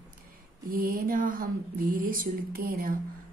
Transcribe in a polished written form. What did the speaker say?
യേനാഹം വീര്യശുൽക്കേന.